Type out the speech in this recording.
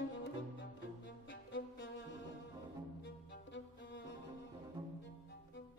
(no speech)